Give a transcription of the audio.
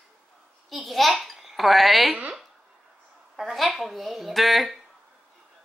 Y. Ouais. Ça ferait combien? 2.